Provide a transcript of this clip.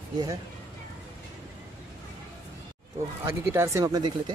ये है। तो आगे की टायर से हम अपने देख लेते हैं।